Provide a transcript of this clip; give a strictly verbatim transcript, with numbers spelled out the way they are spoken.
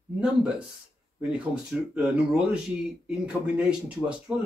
Numbers when it comes to uh, numerology in combination to astrology.